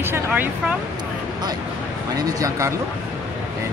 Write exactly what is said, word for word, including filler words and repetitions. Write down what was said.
Are you from? Hi, my name is Giancarlo.